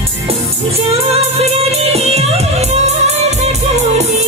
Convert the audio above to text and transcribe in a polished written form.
জাফরানি।